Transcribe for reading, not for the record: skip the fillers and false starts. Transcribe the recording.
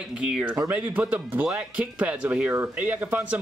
Gear, or maybe put the black kick pads over here. Maybe I can find some